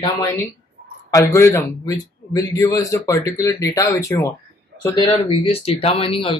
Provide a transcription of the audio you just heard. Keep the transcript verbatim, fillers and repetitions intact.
Mining algorithm which will give us the particular data which we want. So there are various data mining algorithms.